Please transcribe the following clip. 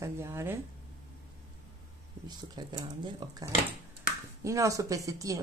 Tagliare, visto che è grande, ok. Il nostro pezzettino.